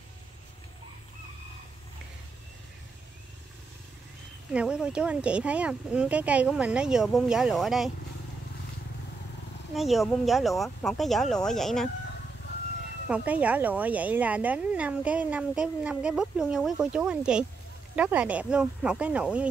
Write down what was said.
Nè quý cô chú anh chị thấy không? Cái cây của mình nó vừa bung vỏ lụa đây. Nó vừa bung vỏ lụa, một cái vỏ lụa vậy nè. Một cái vỏ lụa vậy là đến 5 cái búp luôn nha quý cô chú anh chị. Rất là đẹp luôn, một cái nụ như.